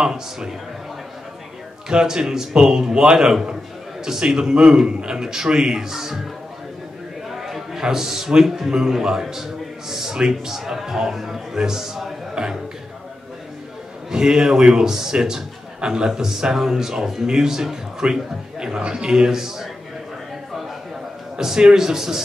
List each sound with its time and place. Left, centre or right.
0.0 s a man's voice: centre
1.9 s a man's voice: centre
7.2 s a sound: centre
7.8 s a man's voice: centre
14.1 s a man's voice: centre
21.4 s a man's voice: centre